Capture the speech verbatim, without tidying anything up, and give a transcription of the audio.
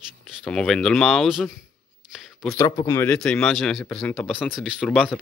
Sto muovendo il mouse. Purtroppo, come vedete, l'immagine si presenta abbastanza disturbata.